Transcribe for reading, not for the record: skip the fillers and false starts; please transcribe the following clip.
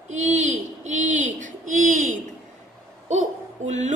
ई ईख ईद, उ उल्लू।